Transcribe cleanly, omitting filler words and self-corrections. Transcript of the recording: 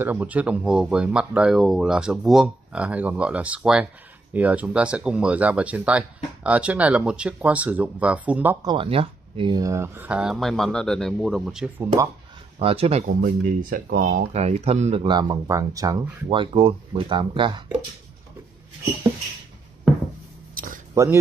Sẽ là một chiếc đồng hồ với mặt dial là sẽ vuông, hay còn gọi là square. Thì chúng ta sẽ cùng mở ra vào trên tay. Chiếc này là một chiếc qua sử dụng và full box các bạn nhé. Thì khá may mắn là đợt này mua được một chiếc full box. Và chiếc này của mình thì sẽ có cái thân được làm bằng vàng trắng white gold 18K. Vẫn như